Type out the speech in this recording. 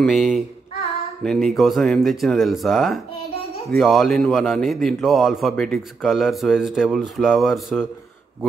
నేను నీకోసం ఏం తెచ్చినా తెలుసా? ఇది all in one అని. దీంట్లో alphabetics, colours, vegetables, flowers.